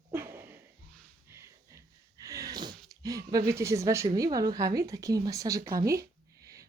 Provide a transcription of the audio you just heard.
Bawicie się z waszymi maluchami, takimi masażykami?